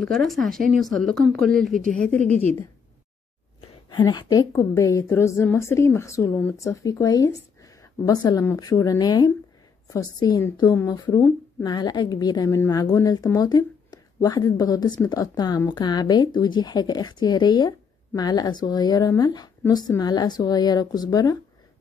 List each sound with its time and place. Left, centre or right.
0.0 s speech: centre
3.9 s a woman's voice: centre